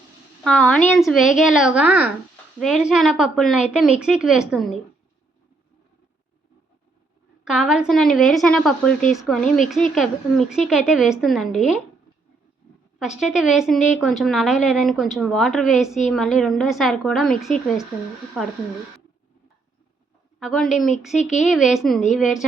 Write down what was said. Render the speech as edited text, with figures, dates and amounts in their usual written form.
ఆ ఆనియన్స్ వేగేలోగా వేరుశెనగ పప్పులను అయితే మిక్సీకి వేస్తుంది. కావాల్సినన్ని వేరుశెనగ పప్పులు తీసుకొని మిక్సీకి అయితే వేస్తుందండి. ఫస్ట్ అయితే వేసింది కొంచెం నలగలేదని కొంచెం వాటర్ వేసి మళ్ళీ రెండోసారి కూడా మిక్సీకి వేస్తుంది, పడుతుంది. అగోండి మిక్సీకి వేసింది. వేరుశెనగ.